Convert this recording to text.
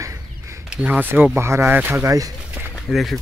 यहाँ से वो बाहर आया था गाइस, ये देख सकते।